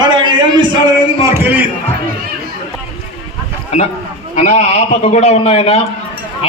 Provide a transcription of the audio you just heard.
కానీ ఆయన ఏమి ఇస్తాడనేది మాకు తెలియదు. అన్న, ఆ పక్క కూడా ఉన్నాయన్నా.